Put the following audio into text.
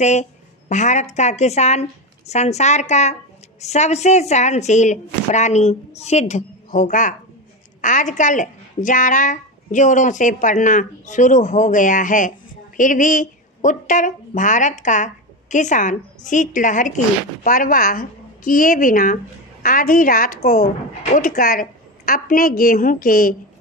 से भारत का किसान संसार का सबसे सहनशील प्राणी सिद्ध होगा। आजकल जाड़ा जोरों से पड़ना शुरू हो गया है, फिर भी उत्तर भारत का किसान शीतलहर की परवाह किए बिना आधी रात को उठकर अपने गेहूं के।